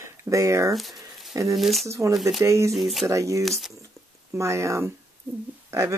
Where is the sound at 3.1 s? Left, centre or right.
Right.